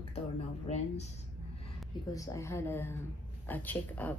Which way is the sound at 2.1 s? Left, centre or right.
Centre.